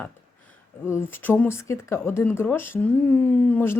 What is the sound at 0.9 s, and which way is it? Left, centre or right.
Speech, centre.